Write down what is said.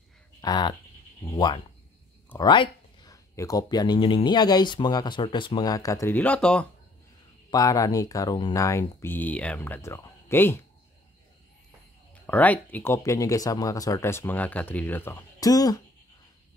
At 1. Alright? I-kopya ninyo ning niya guys, mga kasortes, mga ka-3D Lotto, para ni karong 9 PM na draw. Okay? Alright, i-kopya nyo guys sa mga kasortes, mga ka-3D Lotto. 2,